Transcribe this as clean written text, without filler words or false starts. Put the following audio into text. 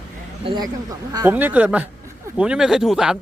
อะไรก็25 ผมนี่เกิดมา ผมยังไม่เคยถูกสาม